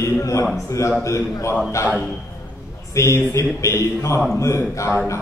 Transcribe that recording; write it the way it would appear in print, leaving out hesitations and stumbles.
ม่วนเสื่อตื่นก่อนไก่ 40 ปีนอนมือก่ายหน้า